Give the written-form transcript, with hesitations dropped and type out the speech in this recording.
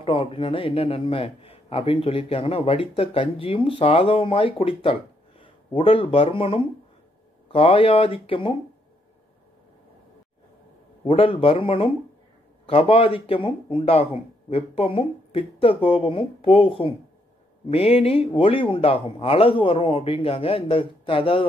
அப்படின்னா என்ன நன்மை அப்படின்னு சொல்லியிருக்காங்கன்னா, வடித்த கஞ்சியும் சாதமுமாய் குடித்தல் உடல் பருமனும் காயாதிக்கமும் உடல் பருமனும் கபாதிக்கமும் உண்டாகும், வெப்பமும் பித்த கோபமும் போகும், மேனி ஒளி உண்டாகும், அழகு வரும் அப்படிங்காங்க. இந்த அதாவது.